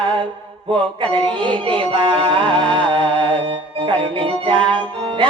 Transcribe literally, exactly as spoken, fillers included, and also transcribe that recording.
ఓ కదరీ దేవా కరుణించ.